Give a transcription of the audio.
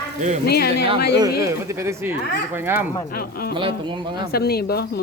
เออ นี่ เนี่ย มาอย่างนี้ เออ มันจะเป็นจังซี่ มันจะค่อยงาม เอา มาไล่ตรงนั้นมางาม ส่ำนี้บ่